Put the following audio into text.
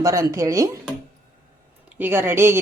ಅಂಥೇಳಿ ಈಗ ರೆಡಿ.